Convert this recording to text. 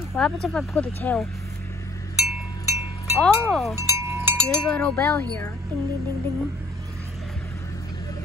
What happens if I pull the tail? Oh, there's a little bell here. Ding, ding, ding, ding.